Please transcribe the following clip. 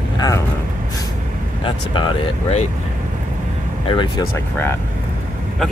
I don't know. That's about it, right? Everybody feels like crap.